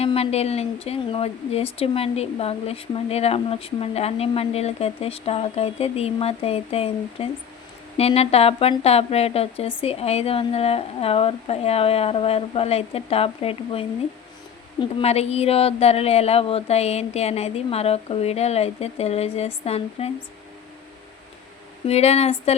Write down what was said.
మండీల నుంచి జిఎస్టీ మండి, భాగ్యలక్ష్మి మండి, రామలక్ష్మి మండి అన్ని మండీలకి అయితే స్టాక్ అయితే దిగుమతి అయితే అయింది ఫ్రెండ్స్. నిన్న top and top rate వచ్చేసి 550 రూపాయలు, 60 రూపాయలు అయితే టాప్ రేట్ పోయింది. ఇంక మరి ఈరోజు ధరలు ఎలా పోతాయి ఏంటి అనేది మరొక వీడియోలో అయితే తెలియజేస్తాను ఫ్రెండ్స్. వీడియో నచ్చితే.